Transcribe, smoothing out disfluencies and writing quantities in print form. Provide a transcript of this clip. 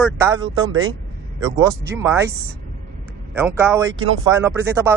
Confortável também. Eu gosto demais. É um carro aí que não apresenta barulho.